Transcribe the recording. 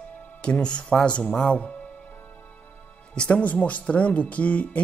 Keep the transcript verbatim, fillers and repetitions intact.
que nos faz o mal, estamos mostrando que